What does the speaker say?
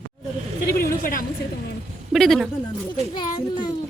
ಸರಿ ಬಿಡಿ, ಉಳು ಬೇಡ, ಅಮ್ಮನ ಸೀರೆ ತಗೊಳ್ಳೋಣ. ಬಿಡಿದನ್ನ.